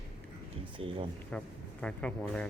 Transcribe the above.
เปลี่ยนสีก่อน ครับ การเข้าหัวแรง